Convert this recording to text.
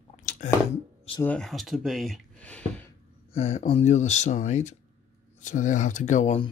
So that has to be on the other side, so they'll have to go on.